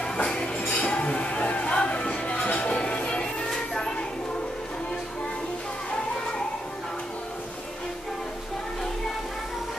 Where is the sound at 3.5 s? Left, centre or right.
Centre.